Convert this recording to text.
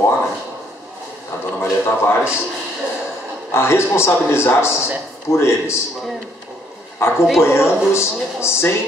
Né, a Dona Maria Tavares, a responsabilizar-se por eles, acompanhando-os sem